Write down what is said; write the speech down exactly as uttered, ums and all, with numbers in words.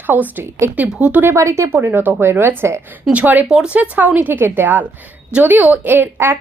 হাউসটি একটি ভুতুড়ে বাড়িতে পরিণত হয়ে রয়েছে। ঝড়ে পড়ছে ছাউনি থেকে দেয়াল। যদিও এর এক।